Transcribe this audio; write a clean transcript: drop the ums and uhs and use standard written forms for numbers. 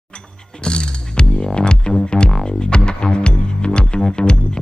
(no speech)